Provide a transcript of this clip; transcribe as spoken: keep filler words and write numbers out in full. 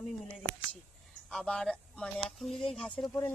আমি মিলে দিচ্ছি। আবার মানে এখন যদি এই ঘাসের উপরে।